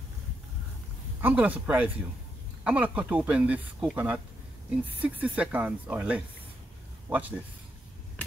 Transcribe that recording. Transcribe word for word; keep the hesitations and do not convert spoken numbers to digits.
I'm gonna surprise you. I'm gonna cut open this coconut in sixty seconds or less. Watch this.